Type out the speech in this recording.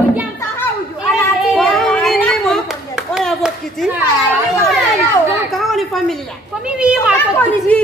Jam ta hawju, ala. Ko an inni mo, oya fokkiti. Donc, ka woni familia. Ko mi wi'i ma fokkiti.